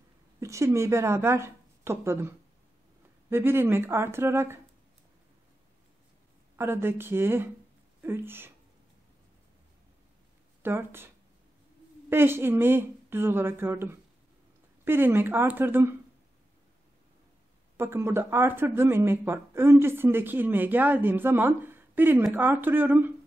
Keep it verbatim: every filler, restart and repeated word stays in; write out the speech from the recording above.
üç ilmeği beraber topladım. Ve bir ilmek artırarak aradaki üç, dört, beş ilmeği düz olarak ördüm. Bir ilmek artırdım. Bakın burada artırdığım ilmek var. Öncesindeki ilmeğe geldiğim zaman bir ilmek artırıyorum.